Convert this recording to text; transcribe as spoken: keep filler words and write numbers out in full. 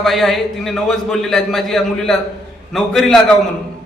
बाई आहे, तिने नवस बोललेलं आहे, माझी या मुलीला नोकरी लागावं म्हणून.